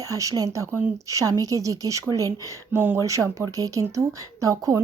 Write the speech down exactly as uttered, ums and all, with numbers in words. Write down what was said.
আসলেন, তখন স্বামীকে জিজ্ঞেস করলেন মঙ্গল সম্পর্কে, কিন্তু তখন।